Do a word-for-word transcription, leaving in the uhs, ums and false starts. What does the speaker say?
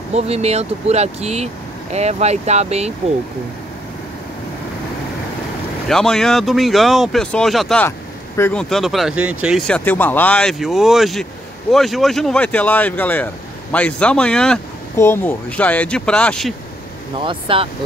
Movimento por aqui é, vai estar bem pouco. E amanhã, domingão, o pessoal já tá perguntando pra gente aí se ia ter uma live hoje. Hoje, hoje não vai ter live, galera. Mas amanhã, como já é de praxe, nossa.